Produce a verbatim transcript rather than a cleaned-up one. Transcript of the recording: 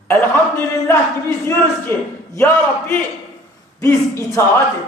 Elhamdülillah ki biz diyoruz ki Ya Rabbi, biz itaat ettik.